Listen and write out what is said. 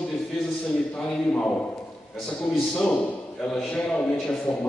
de Defesa Sanitária Animal. Essa comissão, ela geralmente é formada